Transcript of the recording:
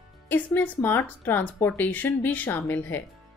इसमें smart transportation भी शामिल है।